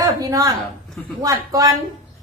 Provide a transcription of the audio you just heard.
อพี่น้อง ครับ งวดก่อน